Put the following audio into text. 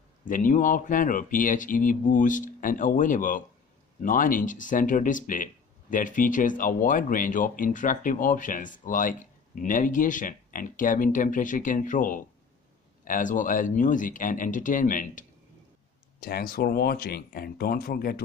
The new Outlander PHEV boasts an available 9-inch center display that features a wide range of interactive options like navigation and cabin temperature control, as well as music and entertainment. Thanks for watching and don't forget to